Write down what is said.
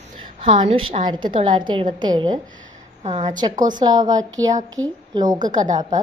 ഹാനുഷ് 1977 ചെക്കോസ്ലോവാക്കിയ കി ലോക കഥാ പർ.